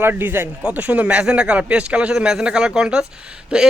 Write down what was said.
Design কত সুন্দর, magenta colour, paste colour সাথে magenta colour contrast. তো।